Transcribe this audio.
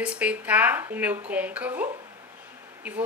Respeitar o meu côncavo e vou